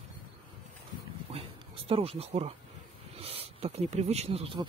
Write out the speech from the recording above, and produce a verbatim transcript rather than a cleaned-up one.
Ой, осторожно, Хора. Так непривычно тут вообще.